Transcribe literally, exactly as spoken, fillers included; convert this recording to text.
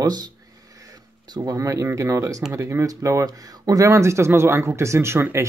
So, wo haben wir ihn? Genau, da ist nochmal der Himmelsblaue. Und wenn man sich das mal so anguckt, das sind schon echt